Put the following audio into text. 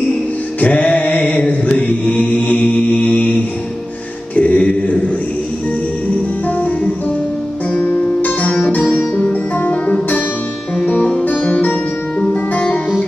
Kathleen, Kathleen.